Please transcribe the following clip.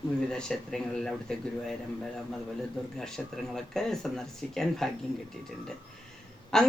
വിവിധ ക്ഷേത്രങ്ങളിൽ അവിടുത്തെ ഗുരുവായൂരമ്പലം, അതുപോലെ ദുർഗാക്ഷേത്രങ്ങളൊക്കെ സന്ദർശിക്കാൻ ഭാഗ്യം കിട്ടിയിട്ടുണ്ട്.